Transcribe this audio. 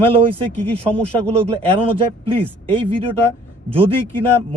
ঝামেলা হয়েছে, কি কি সমস্যাগুলো ওগুলো এড়ানো যায়, প্লিজ এই ভিডিওটা যদি কিনা।